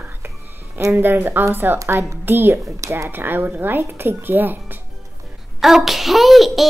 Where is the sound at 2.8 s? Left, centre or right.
Right.